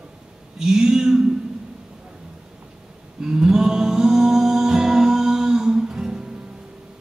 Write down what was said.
You more.